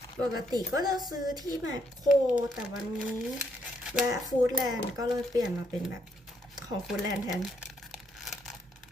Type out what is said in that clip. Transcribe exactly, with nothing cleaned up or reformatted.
ปกติก็จะซื้อที่แมคโครแต่วันนี้ แวะฟู้ดแลนด์ก็เลยเปลี่ยนมาเป็นแบบ ของฟู้ดแลนด์แทน